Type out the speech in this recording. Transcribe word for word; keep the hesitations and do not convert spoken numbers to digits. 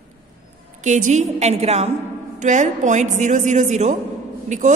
K G and gram twelve point zero zero zero because.